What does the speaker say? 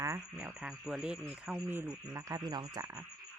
แนวทางตัวเลขมีเข้ามีหลุดนะคะพี่น้องจ๋า